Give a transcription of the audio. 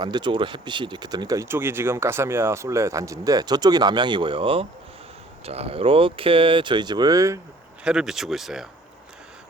반대쪽으로 햇빛이 이렇게 드니까 이쪽이 지금 까사미아 솔레 단지인데 저쪽이 남향이고요. 자, 이렇게 저희 집을 해를 비추고 있어요.